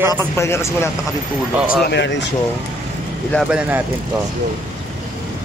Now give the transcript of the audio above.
Makapagpahinga kasi wala pa kami tulog. Oo. Kasi mamaya rin show. Ilaban na natin to.